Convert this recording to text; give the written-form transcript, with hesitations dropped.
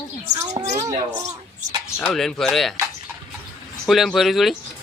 આવું લઈને ફરે, હું લઈને ફર્યું થોડી.